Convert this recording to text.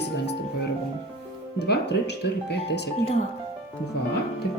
Завдання з тобою робимо. 2, 3, 4, 5, 10. 2. 2. Ти.